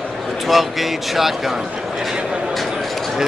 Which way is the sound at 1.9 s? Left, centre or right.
Centre.